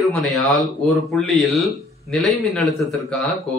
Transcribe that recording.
இருமுனையால் ஒரு புள்ளியில் நிலை மின்னழுத்தத்திற்கான.